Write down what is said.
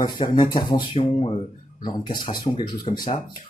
Faire une intervention, genre une castration, quelque chose comme ça.